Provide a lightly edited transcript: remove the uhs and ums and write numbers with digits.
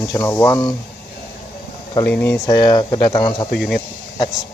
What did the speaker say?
Channel One. Kali ini saya kedatangan satu unit.